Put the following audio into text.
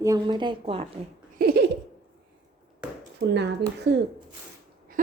ยังไม่ได้กวาดเลย ฝุ่นหนาเป็นคืบ